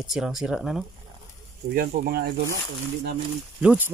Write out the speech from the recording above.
Sirang-sira na, no? So yan po mga idol, no? So hindi namin Lods.